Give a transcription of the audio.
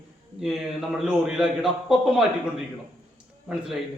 നമ്മുടെ ലോറിയിലാക്കിയിട്ട് അപ്പപ്പം മാറ്റിക്കൊണ്ടിരിക്കണം. മനസ്സിലായില്ലേ?